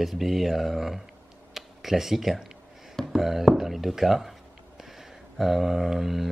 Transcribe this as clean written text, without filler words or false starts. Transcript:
USB classique dans les deux cas.